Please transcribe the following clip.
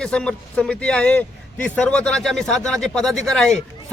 समिती आहे ती सर्व जणांचे आम्ही 7 जणांचे पदाधिकारी आहे.